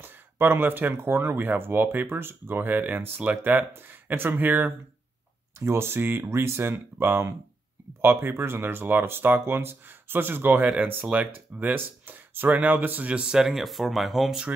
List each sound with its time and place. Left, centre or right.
0.0 s speech: right
5.6 s speech: right; by 14.4 s centre